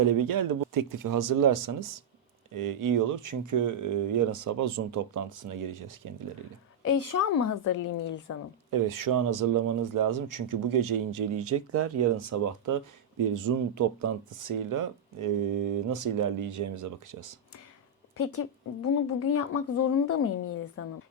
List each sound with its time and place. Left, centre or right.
0.0 s speech: right
6.8 s a woman's voice: left
7.6 s a woman's voice: left
8.7 s speech: right
11.3 s speech: right
18.2 s speech: left